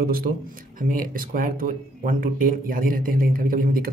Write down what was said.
दोस्तों, हमें स्क्वायर तो 1 to 10 याद ही रहते हैं, लेकिन कभी कभी हमें दिक्कत।